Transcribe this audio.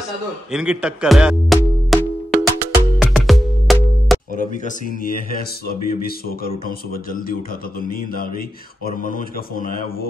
इनकी टक्कर है। और अभी का सीन ये है, अभी अभी सोकर उठा हूँ, सुबह जल्दी उठा था तो नींद आ गई और मनोज का फोन आया, वो।